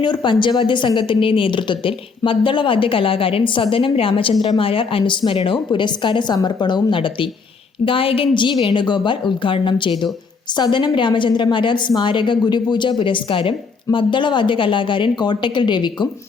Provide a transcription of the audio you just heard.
പഞ്ചവാദ്യ സംഘത്തിന്റെ നേതൃത്വത്തിൽ മദ്ദളവാദ്യ കലാകാരൻ സദനം രാമചന്ദ്രമാരാർ അനുസ്മരണവും പുരസ്കാര സമർപ്പണവും നടത്തി. ഗായകൻ ജി വേണുഗോപാൽ ഉദ്ഘാടനം ചെയ്തു. സദനം രാമചന്ദ്രമാരാർ സ്മാരക ഗുരുപൂജ പുരസ്കാരം മദ്ദളവാദ്യ കലാകാരൻ കോട്ടക്കൽ രവിക്കും.